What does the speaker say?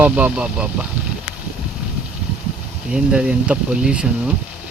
అబ్బాబ్బాబ్బా, ఏంది అది, ఎంత పొల్యూషను.